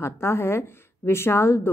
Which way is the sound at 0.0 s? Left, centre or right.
Left.